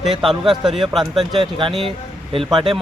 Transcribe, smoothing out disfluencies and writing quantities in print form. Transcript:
ते तालुकास्तरीय प्रांतांच्या ठिकाणी हेलपाटे.